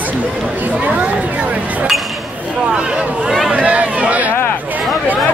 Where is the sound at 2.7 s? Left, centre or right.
Right.